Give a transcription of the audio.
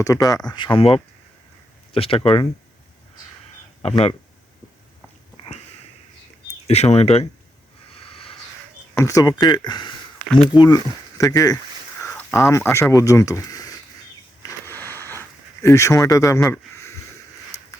যতটা সম্ভব চেষ্টা করেন আপনার এই সময়টায় অন্ততপক্ষে মুকুল থেকে আম আসা পর্যন্ত এই সময়টাতে আপনার।